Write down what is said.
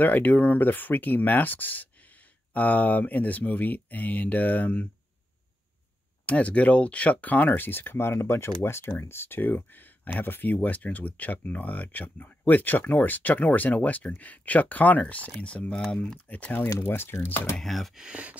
I do remember the freaky masks in this movie, and that's good old Chuck Connors. He used to come out in a bunch of westerns too. I have a few westerns with Chuck Norris. Chuck Norris in a western. Chuck Connors in some Italian westerns that I have.